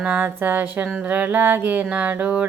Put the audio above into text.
नाचा चंद्र लागेना डोळा.